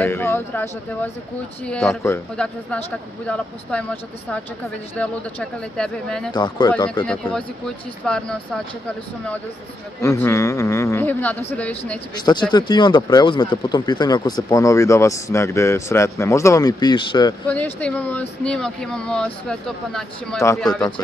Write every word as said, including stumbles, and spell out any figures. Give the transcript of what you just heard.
Rekao, traži da te voze kući jer Tako je. odakle znaš kakve budala postoje, možda te sačeka, vidiš da je luda, čekala i tebe i mene. Bolje Tako je, tako je, tako je. nek neko vozi kući, stvarno sačekali su me, odvezli su me kući. Mhm, mhm, mhm. I nadam se da više neće biti. Šta ćete ti onda preuzmete po tom pitanju ako se ponovi da vas negde sretne? Možda vam i piše. Pa ništa, imamo snimak, imamo sve to, pa naći ćemo je, prijavit Tako je, tako je.